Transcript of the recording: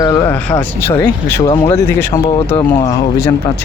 Sorry, মুলাদি থেকে সম্ভবত অভিযান পাচ্ছি।